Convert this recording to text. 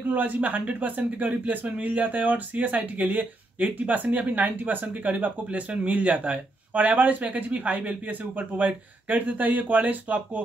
Technology में 100% के करीब प्लेसमेंट मिल जाता है और CSIT के लिए 80% या फिर 90% के करीब आपको प्लेसमेंट मिल जाता है। और एवरेज पैकेज भी 5 LPA से ऊपर प्रोवाइड कर देता है ये कॉलेज। तो आपको।